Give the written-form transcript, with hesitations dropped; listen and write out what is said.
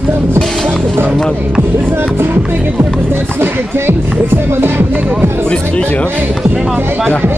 Normal. Bu ist Grieche, ja? Ja.